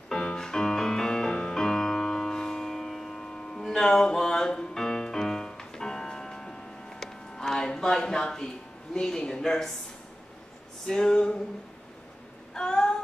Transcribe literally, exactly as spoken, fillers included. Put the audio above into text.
No one. I might not be needing a nurse soon. Oh.